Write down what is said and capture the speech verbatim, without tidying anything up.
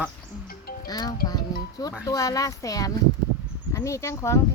อ้าวบาทนี้ชุดตัวละแสน อันนี้จังของ